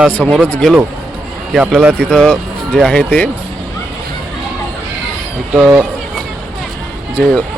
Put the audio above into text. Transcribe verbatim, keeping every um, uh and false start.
समोरच गेलो की आपल्याला तिथं जे आहे ते एक जे.